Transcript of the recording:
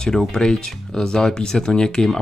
Jdou pryč, zalepí se to někým a.